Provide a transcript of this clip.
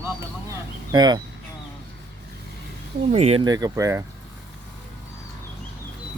รอบแล้วมั้งเนี่ย เออ ไม่เห็นเลยกาแฟ